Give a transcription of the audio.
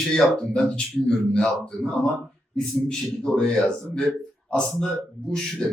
Şey yaptım, ben hiç bilmiyorum ne yaptığımı ama ismimi bir şekilde oraya yazdım ve aslında bu şu demek.